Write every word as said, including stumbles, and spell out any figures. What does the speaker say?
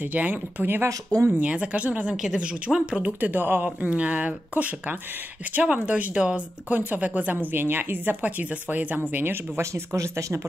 Tydzień, ponieważ u mnie za każdym razem, kiedy wrzuciłam produkty do koszyka, chciałam dojść do końcowego zamówienia i zapłacić za swoje zamówienie, żeby właśnie skorzystać na